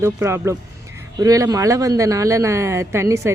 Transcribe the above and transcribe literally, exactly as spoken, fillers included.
ஏதோ ப்ராப்ளம். ஒருவேளை மழை வந்தனால நான் தண்ணி சரி.